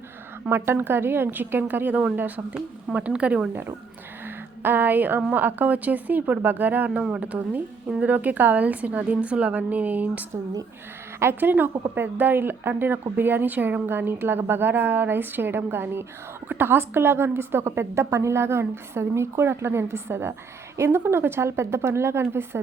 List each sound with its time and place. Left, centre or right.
0.5 s a woman's voice: right; by 3.5 s centre
4.3 s a sound: right
5.3 s a woman's voice: right
11.3 s a woman's voice: right